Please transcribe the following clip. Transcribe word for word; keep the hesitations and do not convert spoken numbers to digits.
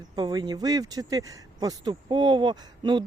Повинні вивчити поступово. Ну,